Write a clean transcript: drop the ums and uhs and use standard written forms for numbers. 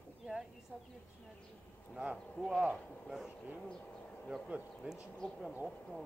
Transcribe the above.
Ja, ich sag jetzt nicht. Nein, du auch. Du bleibst stehen und ja gut, Menschengruppe an 8.